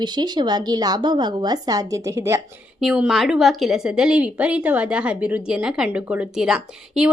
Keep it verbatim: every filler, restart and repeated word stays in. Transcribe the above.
ವಿಶೇಷವಾಗಿ ಲಾಭವಾಗುವ ಸಾಧ್ಯತೆ ಇದೆ. ನೀವು ಮಾಡುವ ಕೆಲಸದಲ್ಲಿ ವಿಪರೀತವಾದ ಅಭಿವೃದ್ಧಿಯನ್ನು ಕಂಡುಕೊಳ್ಳುತ್ತೀರಾ. ಈ.